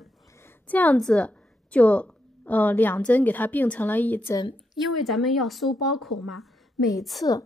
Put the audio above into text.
这样子就两针给它并成了一针，因为咱们要收包口嘛，每次。